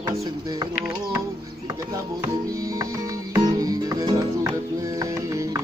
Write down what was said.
Sendero, si te acabo de mí, verás su reflejo.